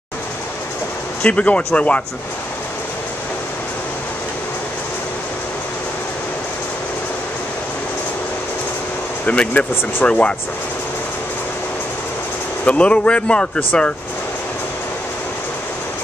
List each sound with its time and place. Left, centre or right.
1.2 s a man's voice: left
9.2 s a man's voice: left
12.6 s a man's voice: centre